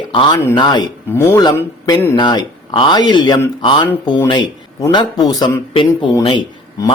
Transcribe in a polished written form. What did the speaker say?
ஆண் நாய், மூலம் பெண் நாய், ஆயில்யம் ஆண் பூனை, புனர்பூசம் பெண் பூனை.